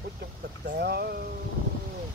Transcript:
Coob tas tas.